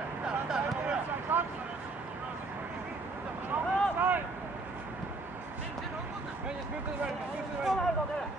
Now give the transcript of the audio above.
Just move to the right. Move to the right.